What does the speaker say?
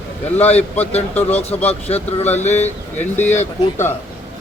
ಎಲ್ಲ 28 ಲೋಕಸಭಾ ಕ್ಷೇತ್ರಗಳಲ್ಲಿ NDA ಕೂಟ.